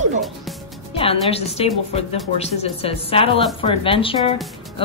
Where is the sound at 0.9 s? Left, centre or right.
Centre.